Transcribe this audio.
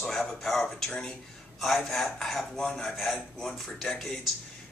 Have a power of attorney. I have one. I've had one for decades.